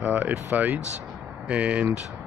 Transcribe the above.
It fades, and